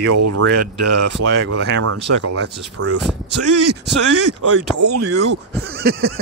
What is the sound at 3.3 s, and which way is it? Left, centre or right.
Speech, right.